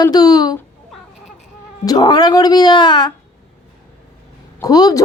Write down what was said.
কিন্তু ঝগড়া করবি না, খুব।